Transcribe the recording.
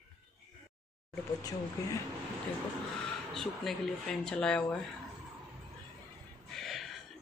पोछे हो गए हैं, देखो सूखने के लिए फैन चलाया हुआ है।